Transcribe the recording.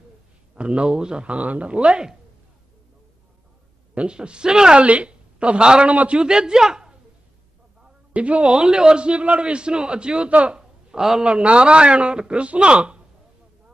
Or nose, or hand, or leg. Similarly, tadharanam achyutejya. If you only worship Lord Vishnu, Achyuta, or Lord Narayana, or Krishna,